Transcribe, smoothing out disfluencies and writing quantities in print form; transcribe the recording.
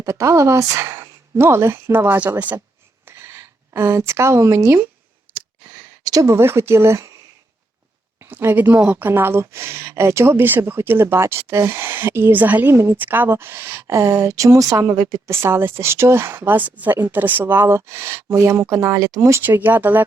Питала вас, ну, але наважилася. Цікаво мені, що би ви хотіли від мого каналу, чого більше би хотіли бачити. І взагалі мені цікаво, чому саме ви підписалися, що вас заінтересувало в моєму каналі, тому що я далеко.